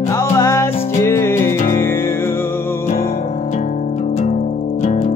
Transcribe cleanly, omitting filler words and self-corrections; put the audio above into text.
I'll ask you.